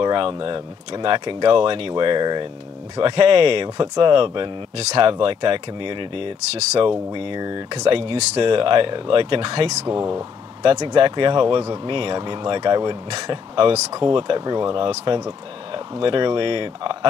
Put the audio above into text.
Around them, and I can go anywhere and be like, hey, what's up? And just have like that community. It's just so weird because I used to, I like in high school, that's exactly how it was with me. I mean, like I was cool with everyone. I was friends with literally, I